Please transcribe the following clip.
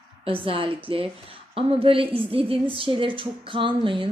Özellikle. Ama böyle izlediğiniz şeylere çok kanmayın.